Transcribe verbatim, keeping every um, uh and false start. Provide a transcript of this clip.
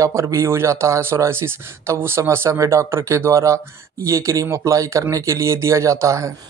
पर भी हो जाता है सोराइसिस, तब उस समस्या में डॉक्टर के द्वारा ये क्रीम अप्लाई करने के लिए दिया जाता है।